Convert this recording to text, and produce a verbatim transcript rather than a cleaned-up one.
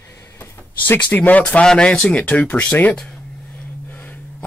sixty month financing at two percent.